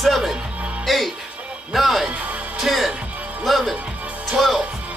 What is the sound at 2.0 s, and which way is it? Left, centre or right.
Music, right.